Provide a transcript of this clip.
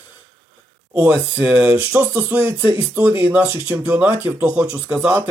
Ось, що стосується історії наших чемпіонатів, то хочу сказати,